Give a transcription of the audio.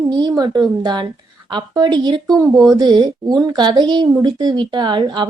நீ மட்டும்தான். அப்படி இருக்கும்போது உன் கதையை முடித்துவிட்டால்.